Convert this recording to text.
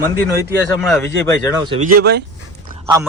મંદિરનો ઇતિહાસ હમણાં વિજયભાઈ જણાવશે. વિજયભાઈ, આ